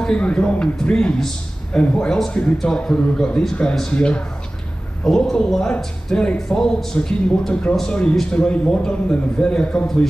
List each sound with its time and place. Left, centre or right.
0.0 s speech: centre